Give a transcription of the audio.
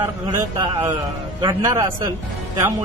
घडणार असेल, त्यामुळे.